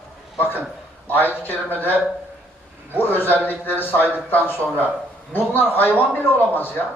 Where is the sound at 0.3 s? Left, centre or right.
Left.